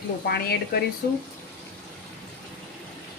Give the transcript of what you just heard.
એટલું પાણી એડ કરીશું.